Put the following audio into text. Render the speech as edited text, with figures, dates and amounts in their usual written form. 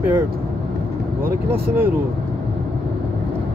Perto. Agora que ele acelerou.